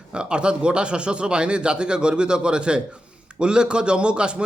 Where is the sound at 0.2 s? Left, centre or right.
Right.